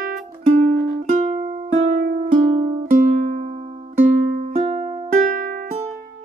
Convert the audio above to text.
(no speech)